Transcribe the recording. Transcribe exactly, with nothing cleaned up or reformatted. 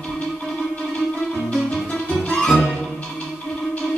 (no speech)